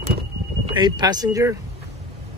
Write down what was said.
8 passenger.